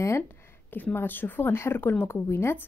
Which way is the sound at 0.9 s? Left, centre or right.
Left.